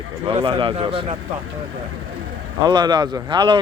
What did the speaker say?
Allah razı olsun. Allah razı olsun. Hələ.